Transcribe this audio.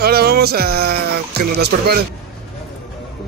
Ahora vamos a que nos las preparen.